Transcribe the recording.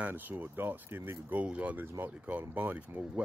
Dinosaur, dark skinned nigga, goes all in his mouth. They call him Bonnie from over west.